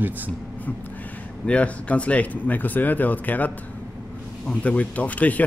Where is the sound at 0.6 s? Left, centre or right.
Left.